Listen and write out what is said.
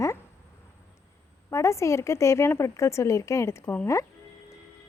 வடை செய்யறதுக்கு தேவையான பொருட்கள் சொல்லியிருக்கேன், எடுத்துக்கோங்க.